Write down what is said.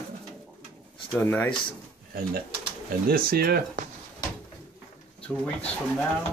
Still nice. And this here, 2 weeks from now.